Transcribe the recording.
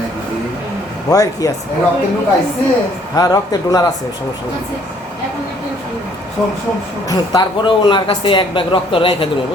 ভয়ের কি আছে? রক্তের লোক আইছে। হ্যাঁ, রক্তের ডোনার আছে, সমস্যা নেই। শোন শোন শোন। তারপরেও ওনার কাছে এক ব্যাগ রক্ত রেখে দেবো।